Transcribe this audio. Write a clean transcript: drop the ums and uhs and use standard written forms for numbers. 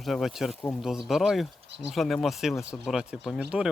Вже вечірком дозбираю. Ну, вже нема сили збирати ці помідори.